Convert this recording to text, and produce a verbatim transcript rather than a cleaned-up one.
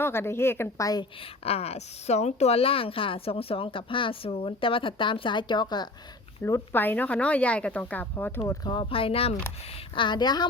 ก็ได้เฮกันไปอ่าสองตัวล่างค่ะสองสองกับห้าศูนย์แต่ว่าถ้าตามสายจอก็ หลุดไปเนาะค่ะเนาะยายก็ต้องกราบขอโทษขออภัยนำอ่าเดี๋ยวเฮา